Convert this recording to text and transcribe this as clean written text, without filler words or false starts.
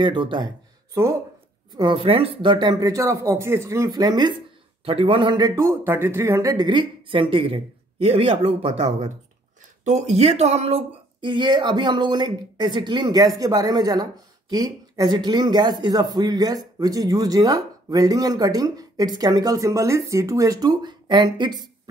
होता है। So friends, the temperature of oxyacetylene flame is 3100 to 3300 degree centigrade. ये अभी आप लोगों को पता होगा दोस्तों। तो ये तो हम लोग, ये अभी हम लोगों ने एसिटिलीन गैस के बारे में जाना कि acetylene gas is a fuel gas which is used in a welding and cutting. Its chemical symbol is C2H2 and its